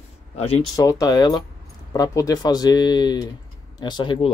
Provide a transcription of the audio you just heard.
A gente solta ela para poder fazer essa regulagem.